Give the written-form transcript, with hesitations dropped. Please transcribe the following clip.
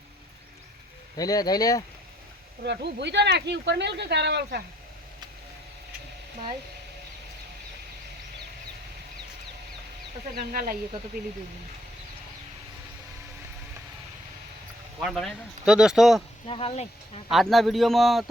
જઈ લે, જઈ લે. રોઠું ભૂઈ તો નાખી ઉપર મેલ કે ગારા વાળું થા ભાઈ. પછી ગંગા લાવીએ તો પેલી દૂધ. કોણ બનાવે? તો દોસ્તો, ના, હાલ નહીં. આજના વિડીયોમાં.